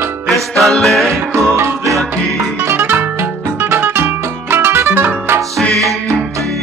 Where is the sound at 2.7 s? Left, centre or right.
Right.